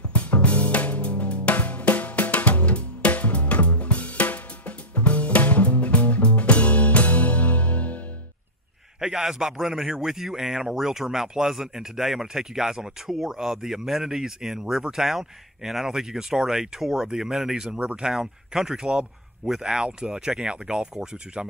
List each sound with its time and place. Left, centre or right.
0.1 s music: left
9.0 s a man's voice: centre
17.6 s a man's voice: right